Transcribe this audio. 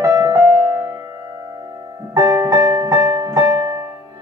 (no speech)